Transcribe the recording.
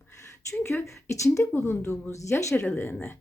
Çünkü içinde bulunduğumuz yaş aralığını